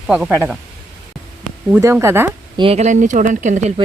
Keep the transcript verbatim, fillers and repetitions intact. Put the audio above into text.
పొగ పెడదాం. ఊదాం కదా, ఈగలన్నీ చూడండి కిందకి వెళ్ళిపోయి.